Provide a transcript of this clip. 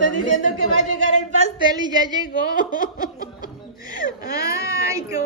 Está diciendo que va a llegar el pastel y ya llegó. Ay, qué